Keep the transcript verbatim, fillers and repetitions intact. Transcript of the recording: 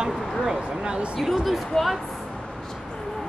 For girls. I'm not listening. You don't do squats?